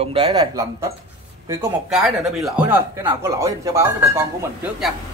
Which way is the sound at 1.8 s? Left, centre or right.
Centre.